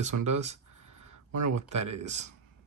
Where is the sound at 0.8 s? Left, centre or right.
Right.